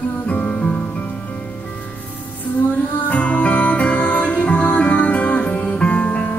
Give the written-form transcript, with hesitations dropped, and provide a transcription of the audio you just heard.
空を影の流れ。